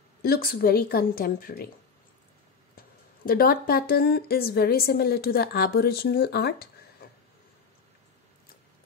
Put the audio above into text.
Looks very contemporary. The dot pattern is very similar to the Aboriginal art.